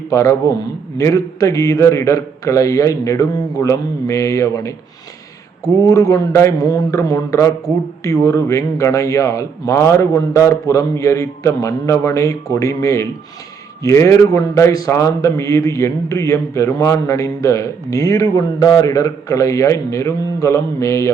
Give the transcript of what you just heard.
பரவும் நிறுத்த கீதர் இடர்க்கலையாய் நெடுங்குளம் மேயவனே. கூறு கொண்டாய் மூன்றும் ஒன்றாக் கூட்டி ஒரு வெங்கணையால் மாறு கொண்டார் புறம் எரித்த மன்னவனே கொடிமேல் ஏறு கொண்டாய் சாந்தம் ஈது என்று எம் பெருமான் நனிந்த நீறு கொண்டார் இடர்க்கலையாய் நெருங்களம் மேய.